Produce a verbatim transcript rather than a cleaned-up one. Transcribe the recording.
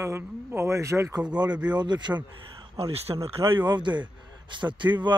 Ovaj Željkov gol je bio odličan, ali ste na kraju ovde stativa.